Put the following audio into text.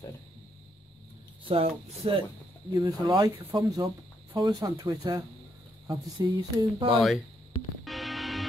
So give us a like, a thumbs up, follow us on Twitter. Hope to see you soon. Bye. Bye.